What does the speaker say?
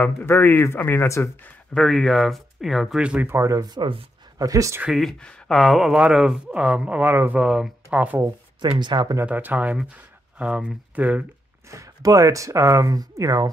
Very, I mean, that's a very grisly part of history. A lot of awful things happened at that time. But